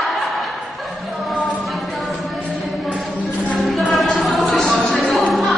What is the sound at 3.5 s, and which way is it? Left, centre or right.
Music, centre.